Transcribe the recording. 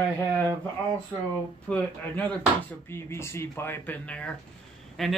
I have also put another piece of PVC pipe in there, and